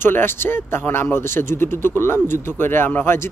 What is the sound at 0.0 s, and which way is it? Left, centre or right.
Speech, left.